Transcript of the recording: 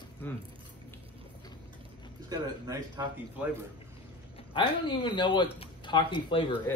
It's got a nice Taki flavor. I don't even know what Taki flavor is.